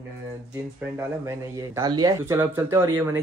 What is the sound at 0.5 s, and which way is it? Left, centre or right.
Speech, centre.